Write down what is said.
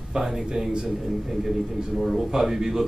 Finding things and getting things in order. We'll probably be looking.